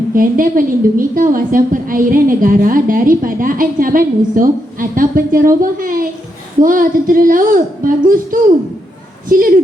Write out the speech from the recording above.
Dan melindungi kawasan perairan negara daripada ancaman musuh atau pencerobohan. Wah, tentera laut. Bagus tu. Sila.